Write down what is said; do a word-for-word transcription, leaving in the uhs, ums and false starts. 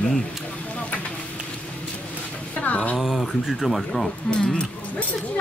음. 아, 김치 진짜 맛있다. 음.